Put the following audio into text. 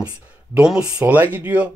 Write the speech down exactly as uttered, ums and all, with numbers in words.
Domuz sola gidiyor.